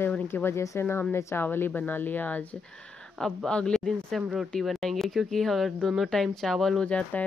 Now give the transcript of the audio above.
होने की वजह से ना हमने चावल ही बना लिया आज। अब अगले दिन से हम रोटी बनाएंगे, क्योंकि हर दोनों टाइम चावल हो जाता है।